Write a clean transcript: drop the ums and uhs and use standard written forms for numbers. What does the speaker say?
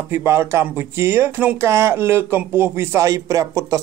ភិបាលកម្ពុជាក្នុងការលើកកម្ពស់វិស័យព្រះពុទ្ធ។